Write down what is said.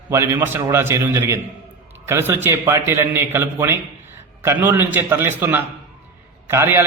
వాళ్ళు విమర్శలు కూడా చేయడం జరిగింది. కలిసి వచ్చే పార్టీలన్నీ కలుపుకొని కర్నూలు నుంచే తరలిస్తున్న కార్యాలయ.